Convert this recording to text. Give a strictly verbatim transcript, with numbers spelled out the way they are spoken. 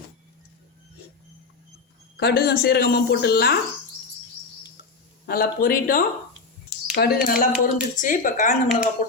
கடுகும் சீரகமும் போட்டுடலாம். நல்லா பொரியட்டும். கடுகு நல்லா பொரிஞ்சிருச்சு. இப்போ காஞ்ச மிளகா போட்டு.